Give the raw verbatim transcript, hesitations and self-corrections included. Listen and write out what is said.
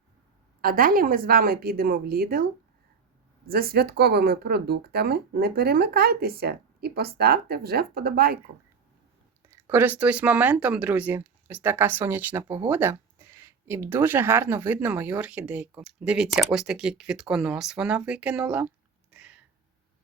А далі ми з вами підемо в Lidl за святковими продуктами. Не перемикайтеся і поставте вже вподобайку. Користуюсь моментом, друзі, ось така сонячна погода, і дуже гарно видно мою орхідейку. Дивіться, ось такий квітконос вона викинула.